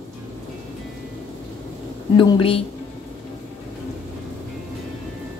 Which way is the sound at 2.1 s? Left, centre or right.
Centre.